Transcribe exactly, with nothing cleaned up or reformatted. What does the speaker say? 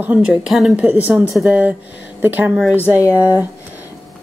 hundred. Canon put this onto the, the camera as a uh,